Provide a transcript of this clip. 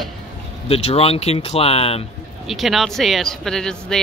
The drunken clam. You cannot see it, but it is there.